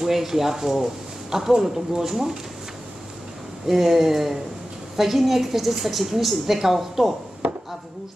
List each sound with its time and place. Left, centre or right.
0.0 s speech: centre
3.6 s a woman's voice: centre
7.4 s chopping: right